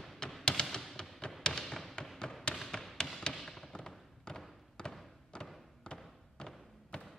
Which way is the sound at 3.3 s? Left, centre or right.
Centre.